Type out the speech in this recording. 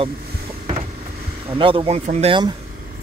Another one from them.